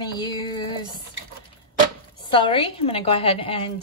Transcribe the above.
I'm gonna use celery. I'm gonna go ahead and